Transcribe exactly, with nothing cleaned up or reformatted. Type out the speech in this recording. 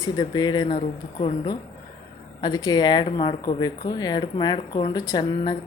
ಬೇಳೆನ ರುಬ್ಬಿಕೊಂಡು ಅದಕ್ಕೆ ಆ್ಯಡ್ ಮಾಡ್ಕೋಬೇಕು. ಆ್ಯಡ್ ಮಾಡಿಕೊಂಡು ಚೆನ್ನಾಗಿ.